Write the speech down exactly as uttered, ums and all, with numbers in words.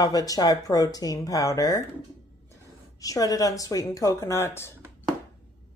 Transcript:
Chai protein powder, shredded unsweetened coconut.